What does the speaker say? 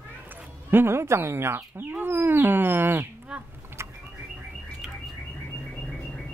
Mayung cang nyak.